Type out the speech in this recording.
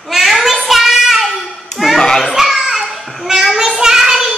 น้ำไม่ใช่ มันมาแล้ว น้ำไม่ใช่